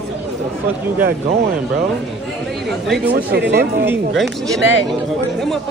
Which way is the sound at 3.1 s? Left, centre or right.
Right.